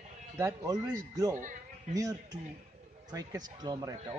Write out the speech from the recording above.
that always grow near to Ficus glomerata.